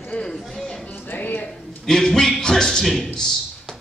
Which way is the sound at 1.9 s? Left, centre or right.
Centre.